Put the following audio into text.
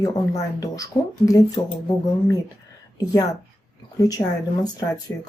Онлайн-дошку. Для цього в Google Meet я включаю демонстрацію.